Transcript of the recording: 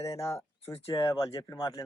ఏదైనా చూసే వాళ్ళు చెప్పిన మాటలు.